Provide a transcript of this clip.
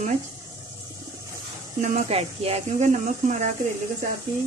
चम्मच नमक ऐड किया है, क्योंकि नमक हमारा करेले के साथ ही।